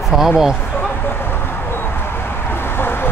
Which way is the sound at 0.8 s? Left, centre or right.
Left.